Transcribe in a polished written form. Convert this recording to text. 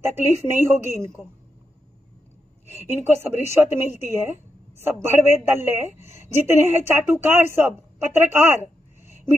तकलीफ नहीं होगी इनको। इनको सब रिश्वत मिलती है, सब भड़वे दल्ले जितने हैं चाटुकार, सब पत्रकार।